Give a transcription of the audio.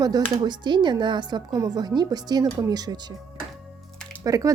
До загустіння на слабкому вогні, постійно помішуючи.